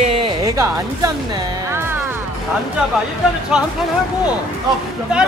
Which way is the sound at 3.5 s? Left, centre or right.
Centre.